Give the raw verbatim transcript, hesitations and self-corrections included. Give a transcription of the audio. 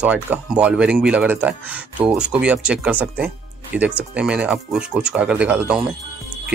सौ आठ का बॉल बेयरिंग भी लगा रहता है, तो उसको भी आप चेक कर सकते हैं। ये देख सकते हैं, मैंने आपको उसको चुका कर दिखा देता हूँ मैं।